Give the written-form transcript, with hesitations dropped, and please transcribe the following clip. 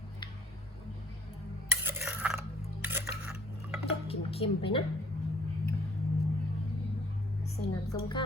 จะเค็มๆไปนะ ใส่น้ำส้มข้าว